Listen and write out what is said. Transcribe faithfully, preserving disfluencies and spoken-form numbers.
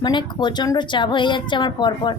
মানে প্রচণ্ড চাপ হয়ে যাচ্ছে আমার পরপর।